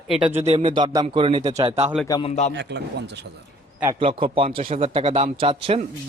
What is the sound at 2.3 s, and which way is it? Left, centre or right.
Speech, left.